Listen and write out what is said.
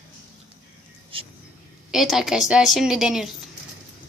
Evet arkadaşlar, şimdi deniyoruz.